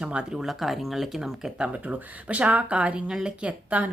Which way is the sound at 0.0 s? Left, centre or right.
Right.